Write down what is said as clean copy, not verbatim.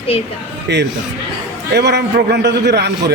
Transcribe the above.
এর কাছে। এর কাছে। এবার আমি প্রোগ্রামটা যদি রান করি।